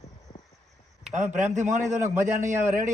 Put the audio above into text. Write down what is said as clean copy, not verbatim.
તમે પ્રેમથી માની દો ને, મજા નહીં આવે. રેડી.